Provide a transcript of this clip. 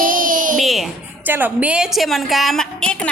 બે. ચલો, બે છે મણકા, આમાં એક.